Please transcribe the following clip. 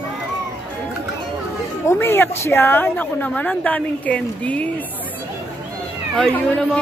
Umiyak siya. Naku naman, ang daming candies. Ayun naman.